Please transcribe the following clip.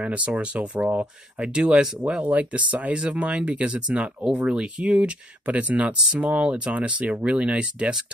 Tyrannosaurus overall. I do as well like the size of mine because it's not overly huge, but it's not small. It's honestly a really nice desktop.